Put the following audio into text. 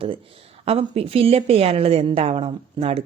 അപ്പം ഫില്ലപ്പ് ചെയ്യാനുള്ളത് എന്താവണം?